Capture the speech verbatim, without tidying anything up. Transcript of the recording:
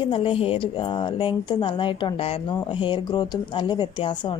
നല്ല hair length നന്നായിട്ടുണ്ടായിരുന്നു. Hair ഗ്രോത്തും നല്ല വ്യത്യാസമുണ്ട്.